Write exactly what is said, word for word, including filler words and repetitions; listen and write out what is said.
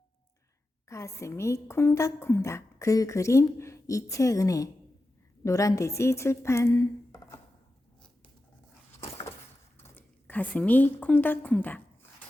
가슴이 콩닥콩닥. 글 그림 이채은혜. 노란돼지 출판. 가슴이 콩닥콩닥.